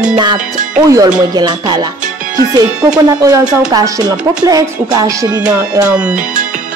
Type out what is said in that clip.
Oil mwen gen lakay la. Ki se coconut oil sa ou ka achte nan Publix, ou ka achte li nan.